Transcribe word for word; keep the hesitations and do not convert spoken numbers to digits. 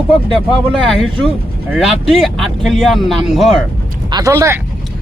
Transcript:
আপোনালোকক দেখুৱাবলৈ আহিছোঁ ৰাতি আঠখেলীয়া নামঘৰ। আচলতে।